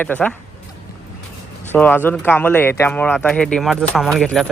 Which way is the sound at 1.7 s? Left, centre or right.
Centre.